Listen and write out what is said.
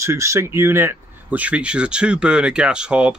Sink unit, which features a two burner gas hob.